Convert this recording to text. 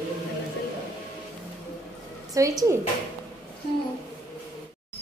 ଶୋଇଛି।